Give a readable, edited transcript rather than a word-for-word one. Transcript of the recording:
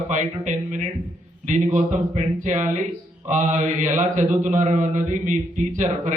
5 to 10 minutes దీనికోసం spend చేయాలి. ఎలా చదువుతున్నారు అన్నది మీ టీచర్, ఫర్.